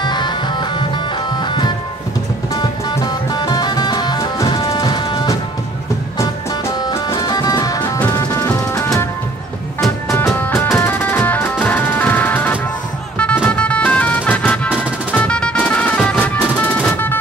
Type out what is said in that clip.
(no speech)